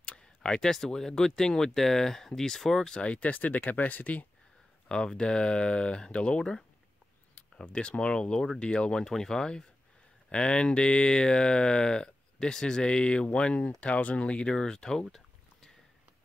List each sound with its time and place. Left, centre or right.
0.0 s speech: centre
3.0 s speech: left
4.8 s speech: centre
14.5 s speech: centre